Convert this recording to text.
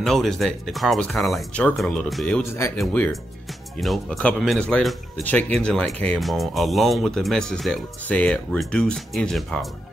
Noticed that the car was kind of like jerking a little bit. It was just acting weird. You know, a couple minutes later, the check engine light came on along with the message that said reduce engine power.